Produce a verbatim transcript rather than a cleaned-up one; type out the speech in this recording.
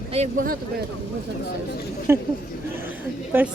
А як багато брати, то можна.